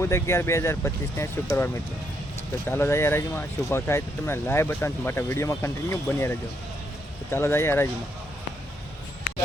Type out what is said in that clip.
14/11/2025ને શુક્રવાર મિત્રો. તો ચાલો જઈએ હરાજીમાં, શું ભાવ થાય તો તમને લાઈવ બતાવવા માટે વિડીયોમાં કન્ટિન્યુ બની રહેજો. તો ચાલો જઈએ હરાજીમાં.